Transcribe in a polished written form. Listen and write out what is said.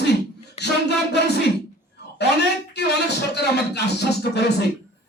সংগ্রাম করেছি, অনেককে অনেক সরকার আমাদেরকে আশ্বস্ত করেছে।